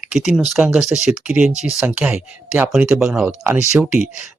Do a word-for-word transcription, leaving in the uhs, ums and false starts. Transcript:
किती नुकसानग्रस्त शेतकऱ्यांची संख्या आहे ते आपण इथे बघणार आहोत. आणि शेवटी.